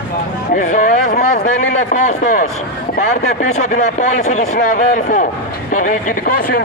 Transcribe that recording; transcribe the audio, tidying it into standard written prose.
Οι ζωές μας δεν είναι κόστος. Πάρτε πίσω την απόλυση του συναδέλφου. Το Διοικητικό Συμβούλιο.